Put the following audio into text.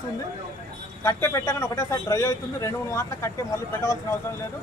ఉంది. కట్టె పెట్టగానే ఒకటేసారి డ్రై అవుతుంది. 2-3 మాటల కట్టె మళ్ళీ పెట్టవలసిన అవసరం లేదు.